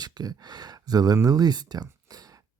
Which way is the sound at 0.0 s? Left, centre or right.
Right.